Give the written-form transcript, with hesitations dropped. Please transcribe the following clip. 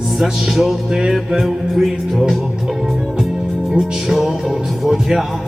За що тебе вбито, у чому твоя?